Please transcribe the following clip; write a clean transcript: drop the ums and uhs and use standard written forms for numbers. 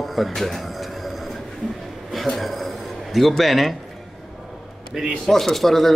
Troppa gente. Dico bene? Benissimo. Questa storia del